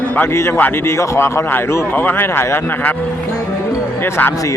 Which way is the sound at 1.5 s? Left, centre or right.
Left.